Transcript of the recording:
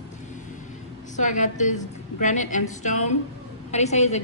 So I got this granite and stone. How do you say? Is it